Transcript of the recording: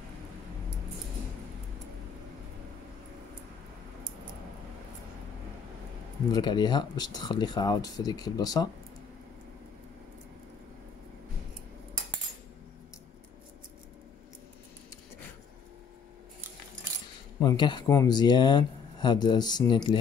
نبرك عليها باش تخليها عاود في ديك البلاصة. المهم كنحكمو مزيان هاد السنيت اللي.